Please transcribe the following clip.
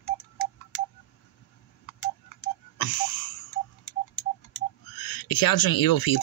Encountering evil people.